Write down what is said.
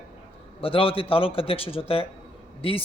ಭದ್ರಾವತಿ ತಾಲೂಕು ಅಧ್ಯಕ್ಷರ ಜೊತೆ, ಡಿ.